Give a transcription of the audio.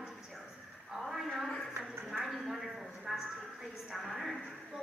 Details. All I know is that something mighty wonderful is about to take place down on Earth. Well,